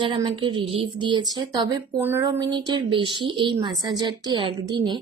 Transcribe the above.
আমাকে রিলিফ দিয়েছে। তবে 15 মিনিটের বেশি এই মাসাজারটি একদিনে।